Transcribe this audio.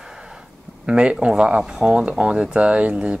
Mais on va apprendre en détail les